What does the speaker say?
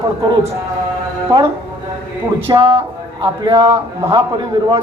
आपण करूच, पण पुढच्या आपल्या महापरिनिर्वाण.